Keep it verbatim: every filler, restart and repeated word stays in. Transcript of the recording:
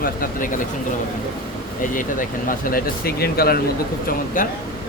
আসলে আপনার এই কালেকশনগুলো পাবেন। এই যে এটা দেখেন, মাশাআল্লাহ, এটা সি গ্রিন কালারের মধ্যে খুব চমৎকার।